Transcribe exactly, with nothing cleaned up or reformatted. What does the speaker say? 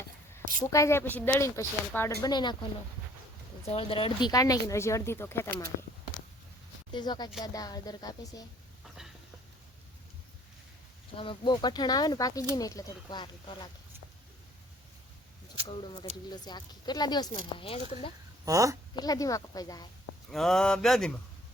સુકાઈ જાય પછી દળીને પછી આનો પાવડર બનાવી નાખવાનો. તો જો હળદર અડધી કાઢી નાખીને હજી અડધી તો ખેતરમાં આવે. તે જો કાંઈક દાદા હળદર કાપે છે. જો આમાં બહુ કઠણ આવે ને, પાકી ગઈ ને એટલે થોડીક વાર તો લાગે. જો કવડો મોટો ઢીલો છે આખી. કેટલા દિવસમાં થાય હે દાદા? હા. કેટલા દીમાં કપાઈ જાય? હા, બે દીમાં.